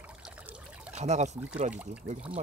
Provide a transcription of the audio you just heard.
다 나갔어, 미꾸라지도. 여기 한 마리.